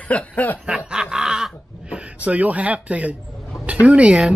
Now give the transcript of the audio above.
So you'll have to tune in.